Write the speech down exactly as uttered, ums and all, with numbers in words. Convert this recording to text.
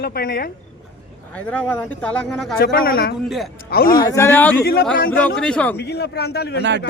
Develop అయినాయా? హైదరాబాద్ అంటే తెలంగాణకు చెప్పండి అన్న. గుండె. అవును. సరే, ఆగు. మిగిలిన ప్రాంతాలు బ్రో, ఒక్క నిమిషం ఆగు. మిగిలిన ప్రాంతాలు. అన్న.